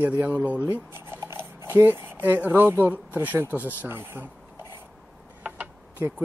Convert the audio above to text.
Adriano Lolli, che è Rotor 360, che è